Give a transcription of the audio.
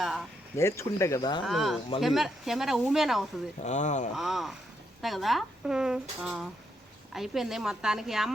నేర్చుకుంటే కదా నువ్వు మళ్ళీ. కెమెరా ఊమేన్ అవుతుంది. అంతే కదా. అయిపోయింది మొత్తానికి. అమ్మ.